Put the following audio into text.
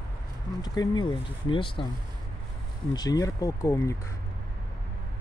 Ну, такое милое тут место. Инженер-полковник.